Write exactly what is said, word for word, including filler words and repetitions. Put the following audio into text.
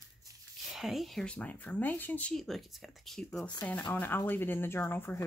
Okay, here's my information sheet. Look, it's got the cute little Santa on it. I'll leave it in the journal for who.